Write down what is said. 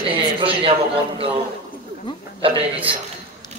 E procediamo con la benedizione.